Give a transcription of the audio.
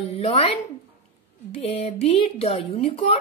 Lion beat the unicorn.